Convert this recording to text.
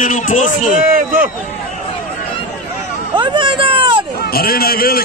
Poslu. Arena je velika.